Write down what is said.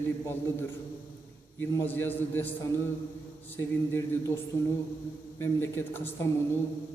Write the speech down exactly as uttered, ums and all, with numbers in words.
Ballıdır. Yılmaz yazdı destanı, sevindirdi dostunu, memleket Kastamonu.